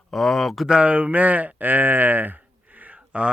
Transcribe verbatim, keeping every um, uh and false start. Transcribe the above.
어, 그 다음에, 에, 아,